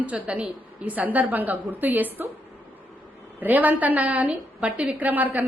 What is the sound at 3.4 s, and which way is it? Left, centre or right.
A woman's voice, right.